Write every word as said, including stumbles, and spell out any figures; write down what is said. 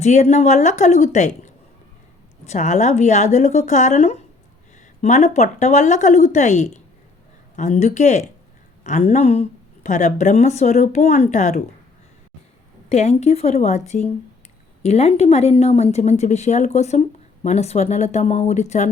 అజీర్ణం వల్ల కలుగుతాయి. చాలా వ్యాధులకు కారణం మన పొట్ట వల్ల కలుగుతాయి. అందుకే అన్నం పరబ్రహ్మ స్వరూపం అంటారు. Thank you for watching. ఇలాంటి మరెన్నో మంచి మంచి విషయాల కోసం మన స్వర్ణలత మా ఊరి ఛానల్.